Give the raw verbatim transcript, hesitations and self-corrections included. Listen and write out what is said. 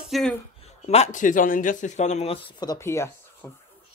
Do matches on Injustice Gods Among Us for the P S.